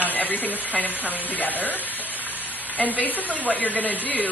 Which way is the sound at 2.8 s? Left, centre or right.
Left.